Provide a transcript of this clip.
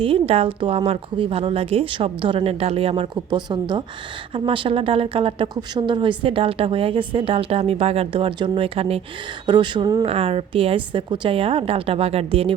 ডাল তো আমার খুবই ভালো লাগে, সব ধরনের ডালই আমার খুব পছন্দ। আর মাশাআল্লাহ ডালের কালারটা খুব সুন্দর হয়েছে। ডালটা হয়ে গেছে। ডালটা আমি বাগার দেওয়ার জন্য এখানে রসুন আর পেঁয়াজ কুচাইয়া ডালটা বাগার দিয়ে নিব।